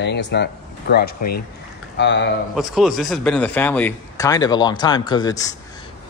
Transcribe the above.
It's not Garage Queen. What's cool is this has been in the family kind of a long time because it's